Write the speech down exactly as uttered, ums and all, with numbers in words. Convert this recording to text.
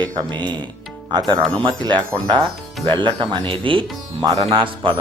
వ్యతిరేకమే. అతని అనుమతి లేకుండా వెళ్ళటం అనేది మరణాస్పదం.